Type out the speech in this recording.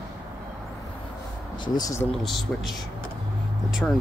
So this is the little switch that turns.